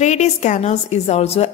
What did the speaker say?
3D scanners is also